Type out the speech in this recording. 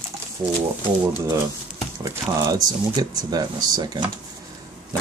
For all of the cards, and we'll get to that in a second.